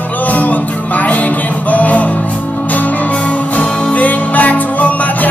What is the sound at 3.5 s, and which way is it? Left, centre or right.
Music, left.